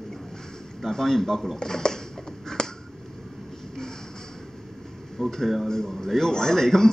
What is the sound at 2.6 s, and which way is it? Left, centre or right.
Finger snapping, left.